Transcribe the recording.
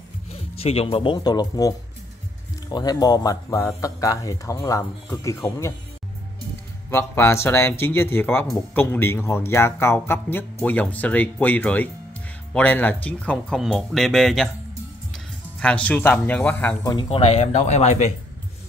Sử dụng là 4 tổ lọc nguồn, có thể bo mạch và tất cả hệ thống làm cực kỳ khủng nha. Vâng, và sau đây em Chiến giới thiệu các bác một cung điện hoàng gia cao cấp nhất của dòng series QRX. Model là 9001DB nha. Hàng sưu tầm nha các bác, hàng còn những con này em đóng eBay về.